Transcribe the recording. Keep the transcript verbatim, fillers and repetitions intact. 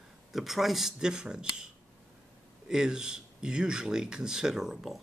The price difference is usually considerable.